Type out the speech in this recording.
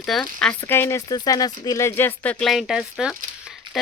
असं काही नसतं, सणासुदीला जास्त क्लायंट असतं. तर.